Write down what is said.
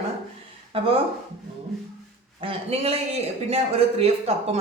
അപ്പോൾ നിങ്ങൾ ഈ പിന്നെ ഒരു 3 ഓഫ് കപ്പ്.